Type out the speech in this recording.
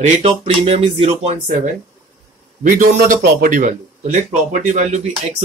Rate of premium is 0.7. We don't know the property value. So let property value be X.